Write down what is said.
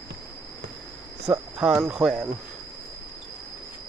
สะพานแขวน